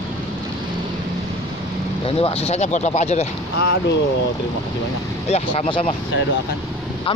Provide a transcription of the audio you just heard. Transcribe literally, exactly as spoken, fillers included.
Ya ini Pak, sisanya buat Bapak aja deh. Aduh, terima kasih banyak. Iya, sama-sama. Saya doakan.